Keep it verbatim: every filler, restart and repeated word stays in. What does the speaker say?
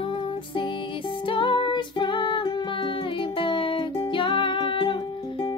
Don't see stars from my backyard.